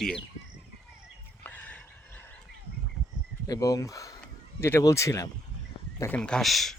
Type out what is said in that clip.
দিয়ে। এবং যেটা বলছিলাম, দেখেন ঘাস।